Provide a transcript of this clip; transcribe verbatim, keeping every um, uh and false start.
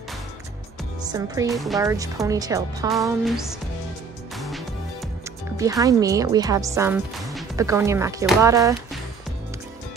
Some pretty large ponytail palms. Behind me, we have some Begonia maculata.